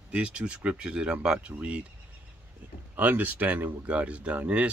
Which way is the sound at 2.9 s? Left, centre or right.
Right.